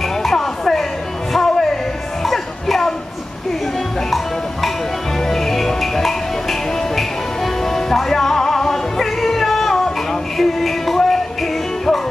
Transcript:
大细草的惜剑一支。来呀，这呀，不是袂去。